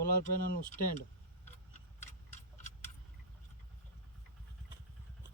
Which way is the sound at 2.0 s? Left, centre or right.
Centre.